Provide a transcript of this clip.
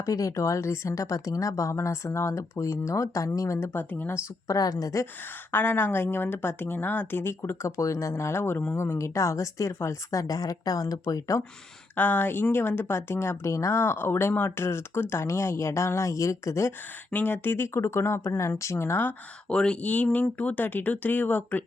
Happy day to all. ரீசெண்டாக பார்த்தீங்கன்னா பாபநாசம் தான் வந்து போயிருந்தோம். தண்ணி வந்து பார்த்திங்கன்னா சூப்பராக இருந்தது. ஆனால் நாங்கள் இங்கே வந்து பார்த்திங்கன்னா திதி கொடுக்க போயிருந்ததுனால ஒரு முங்கு முங்கிட்டு அகஸ்தியர் ஃபால்ஸ்க்கு தான் டேரெக்டாக வந்து போயிட்டோம். இங்கே வந்து பார்த்திங்க அப்படின்னா உடை மாற்றுறதுக்கும் தனியாக இடம்லாம் இருக்குது. நீங்கள் திதி கொடுக்கணும் அப்படின்னு நினச்சிங்கன்னா ஒரு evening 2:30 to 3.